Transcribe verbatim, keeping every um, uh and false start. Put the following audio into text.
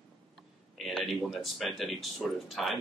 And anyone that spent any sort of time.